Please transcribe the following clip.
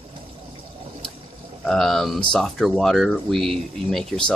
Softer water, you make yourself.